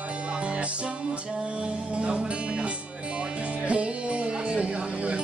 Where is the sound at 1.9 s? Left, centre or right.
Right.